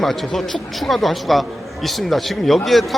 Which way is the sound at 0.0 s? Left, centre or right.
Centre.